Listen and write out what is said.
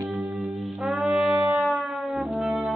(no speech)